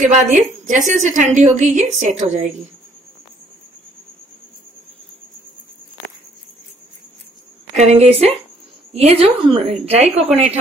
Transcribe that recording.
के बाद ये जैसे जैसे ठंडी होगी ये सेट हो जाएगी। करेंगे इसे। ये जो ड्राई कोकोनट।